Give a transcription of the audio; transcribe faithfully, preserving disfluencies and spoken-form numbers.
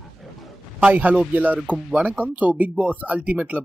Hi hello எல்லாருக்கும் வணக்கம். So big pass அல்டிமேட்ல.